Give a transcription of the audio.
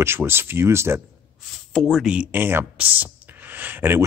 Which was fused at 40 amps. And it was